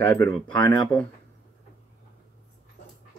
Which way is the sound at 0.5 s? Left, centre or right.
Centre.